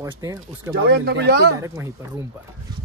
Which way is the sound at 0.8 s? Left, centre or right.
Right.